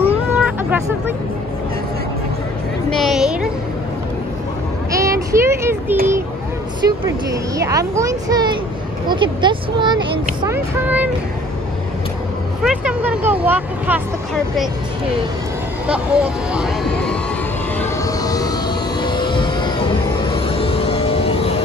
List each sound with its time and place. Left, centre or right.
0.3 s music: centre
2.9 s a sound: centre
4.9 s child singing: centre
6.8 s speech: centre
12.6 s speech: centre
15.9 s speech: centre
17.7 s music: centre
20.2 s vehicle: centre